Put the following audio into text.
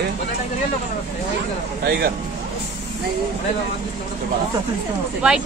Tiger. White.